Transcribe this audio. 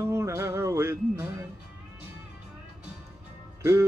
On our wedding night. To